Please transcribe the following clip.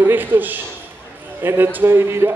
Richters en de twee die de